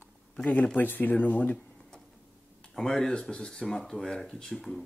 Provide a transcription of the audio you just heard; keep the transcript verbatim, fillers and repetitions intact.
Por que que ele pôs filho no mundo? A maioria das pessoas que você matou era que tipo?